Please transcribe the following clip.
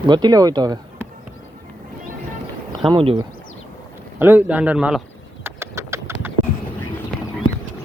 ગોતી લે હોય તો હવે સામું જોવે. હાલો દાંડરમાં હાલો.